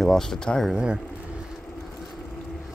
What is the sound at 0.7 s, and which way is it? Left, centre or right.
Speech, centre.